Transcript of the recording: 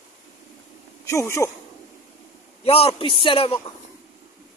شوفوا شوف، يا ربي السلامة.